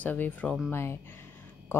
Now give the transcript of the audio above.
Away from my.